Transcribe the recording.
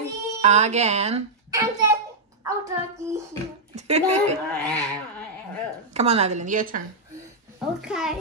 Again. And then Come on, Adeline, your turn. Okay.